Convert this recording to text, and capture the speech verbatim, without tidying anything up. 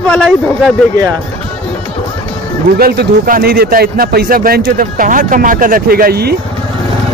वाला ही धोखा दे गया। गूगल तो धोखा नहीं देता, इतना पैसा बहन चो तब कहाँ कमा कर रखेगा ये।